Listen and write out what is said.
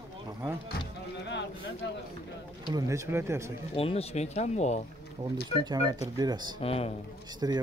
Aha. Pulini necha pul aytyapsiz, aka? 13 ming kam bor. 13 ming kamaytirib berasiz. Ha. Ishtirga.